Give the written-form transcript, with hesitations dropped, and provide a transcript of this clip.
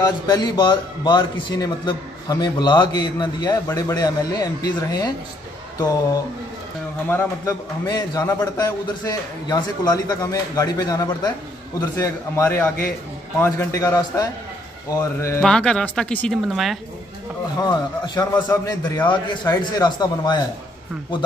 आज पहली बार किसी ने मतलब हमें बुला के इतना दिया है। बड़े बड़े MLA MPs रहे हैं, तो हमारा मतलब हमें जाना पड़ता है उधर से, यहाँ से कुलाली तक हमें गाड़ी पे जाना पड़ता है, उधर से हमारे आगे 5 घंटे का रास्ता है। और वहाँ का रास्ता किसी ने बनवाया है? हाँ, शाहनवाज साहब ने दरिया के साइड से रास्ता बनवाया है। वो।